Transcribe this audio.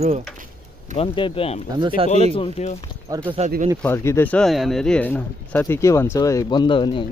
गन्तव्य हाम्रो साथी हुन्थ्यो। अर्को साथी पनि फर्किँदैछ यहाँनिर होइन। साथी के भन्छ है, बन्द हो नि होइन?